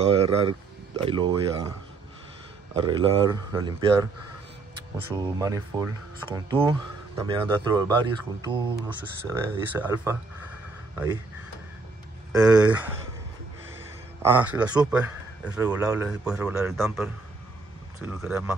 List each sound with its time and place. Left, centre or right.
0.0 s speech: centre
2.7 s speech: centre
4.9 s speech: centre
12.3 s a man's voice: centre
14.2 s a man's voice: centre